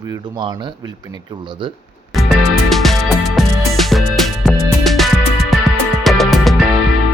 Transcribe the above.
വീടുമാണ് വിൽപ്പനയ്ക്കുള്ളത്.